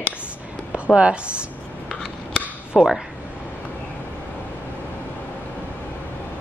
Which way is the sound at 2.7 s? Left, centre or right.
Centre.